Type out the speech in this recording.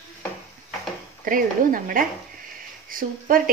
ഇത്രയേ ഉള്ളൂ നമ്മുടെ സൂപ്പർ.